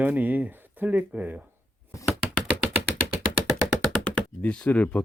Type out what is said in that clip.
면이 틀릴 거예요. 니스를.